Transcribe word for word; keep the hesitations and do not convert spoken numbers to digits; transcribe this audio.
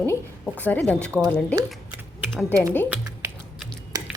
ఒకసారి దంచుకోవాలండి. అంతే అండి.